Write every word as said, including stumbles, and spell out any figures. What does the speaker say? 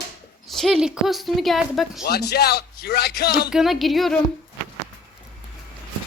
Shelly kostümü geldi. Bak şimdi. Watch out, here I come. Dükkana giriyorum.